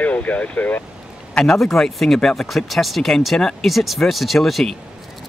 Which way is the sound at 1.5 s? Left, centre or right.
Centre.